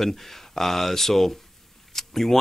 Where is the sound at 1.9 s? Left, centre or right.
Centre.